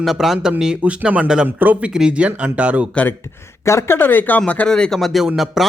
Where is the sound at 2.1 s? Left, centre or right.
Right.